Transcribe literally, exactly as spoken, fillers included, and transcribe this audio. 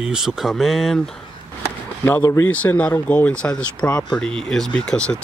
Used to come in. Now the reason I don't go inside this property is because it's